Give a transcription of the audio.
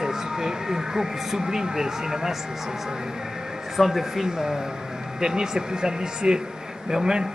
C'était une coupe sublime de cinéma. Ce sont des films. Denis est plus ambitieux, mais au moins.